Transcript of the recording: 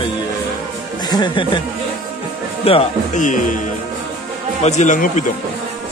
Da, iye. Baji lango pidok.